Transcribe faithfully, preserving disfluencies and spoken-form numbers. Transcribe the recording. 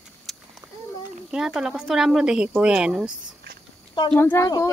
यहाँ तल कस्तो राम्रो देखेको, यहाँ हेर्नुहोस्। मजाको।